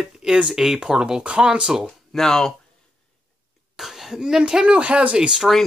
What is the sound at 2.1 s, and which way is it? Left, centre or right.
Speech, centre.